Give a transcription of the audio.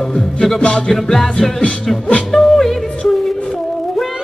Talk about getting blasted. What do we need for?